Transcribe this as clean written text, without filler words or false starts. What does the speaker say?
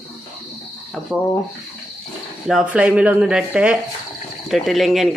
അപ്പോൾ ലോ ഫ്ലെയിമിലൊന്ന് ഇടട്ടെ, ഇട്ടിട്ടില്ലെങ്കിൽ എനിക്ക്.